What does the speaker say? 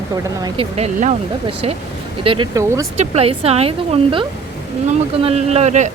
ഇവിടെ നിന്ന് വാങ്ങിക്കാം. ഇവിടെ എല്ലാം ഉണ്ട്. പക്ഷേ ഇതൊരു ടൂറിസ്റ്റ് പ്ലേസ് ആയതുകൊണ്ട് നമുക്ക് നല്ലൊരു.